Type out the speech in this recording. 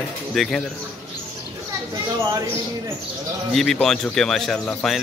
देखें ज़रा, ये भी पहुंच चुके हैं माशाल्लाह। फाइनली।